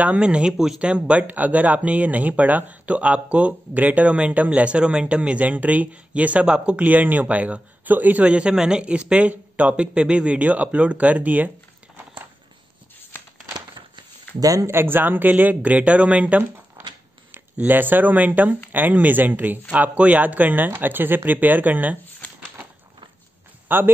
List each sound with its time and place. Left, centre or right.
0.0 s speech: centre
0.7 s speech: centre
6.8 s speech: right
14.4 s speech: right
14.7 s speech: right
17.6 s speech: right
23.7 s speech: right